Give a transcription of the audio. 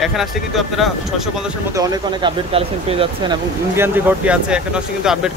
এখানে আসলে কিন্তু আপনারা 650-এর মধ্যে অনেক অনেক আপডেট কালেকশন পেয়ে যাচ্ছেন এবং ইন্ডিয়ান যে ঘরটি আছে এখানে আসলে কিন্তু আপডেট।